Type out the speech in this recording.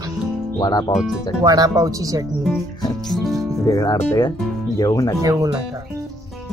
वडापावची चटणी. वडापावची चटणी. वेगळा अर्थ आहे, घेऊ नका. घेऊ नका.